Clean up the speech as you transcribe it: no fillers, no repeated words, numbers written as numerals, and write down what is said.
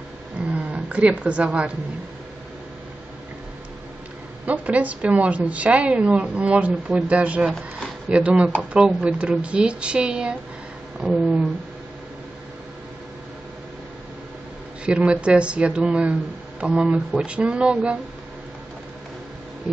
Крепко заваренный. Ну, в принципе, можно чай, ну, можно будет даже, я думаю, попробовать другие чаи. У фирмы ТЭС, я думаю, по-моему, их очень много.